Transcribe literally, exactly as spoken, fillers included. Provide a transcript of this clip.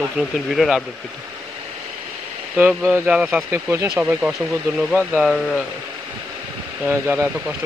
নতুন নতুন ভিডিওর আপডেট পেতে। তো যারা সাবস্ক্রাইব করেছেন সবাইকে অসংখ্য ধন্যবাদ। আর যারা এত কষ্ট।